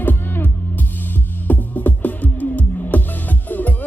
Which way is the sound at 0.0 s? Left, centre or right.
Left.